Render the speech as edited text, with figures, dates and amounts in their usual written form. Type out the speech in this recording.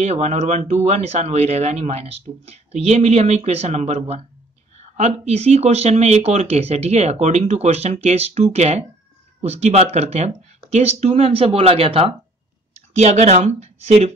1 और 1 2 हुआ, निशान वही रहेगा यानी -2। तो ये मिली हमें इक्वेशन नंबर 1। अब इसी क्वेश्चन में एक और केस है, ठीक है, according to question case 2 क्या है उसकी बात करते हैं। अब केस 2 में हमसे बोला गया था कि अगर हम सिर्फ